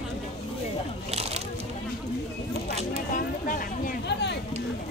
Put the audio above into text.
Nước lạnh nha con, nước đá lạnh nha.